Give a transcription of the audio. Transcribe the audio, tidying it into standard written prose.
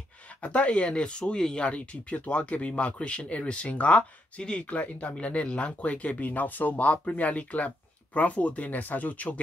အသက်အရွယ်နဲ့စိုးရိမ်ရတဲ့အထိဖြစ်သွားခဲ့ပြီးမှ Christian Eriksen က Serie A Club Inter Milan နဲ့လမ်းခွဲခဲ့ပြီးနောက်ဆုံးမှာ Premier League Club Brentford အသင်းနဲ့စာချုပ်ချုပ်